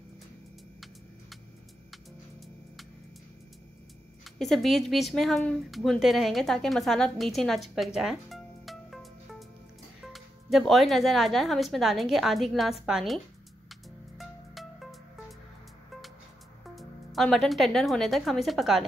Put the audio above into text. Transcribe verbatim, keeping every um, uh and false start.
इसे बीच बीच में हम भूनते रहेंगे ताकि मसाला नीचे ना चिपक जाए। जब ऑयल नज़र आ जाए हम इसमें डालेंगे आधी गिलास पानी और मटन टेंडर होने तक हम इसे पका लेंगे।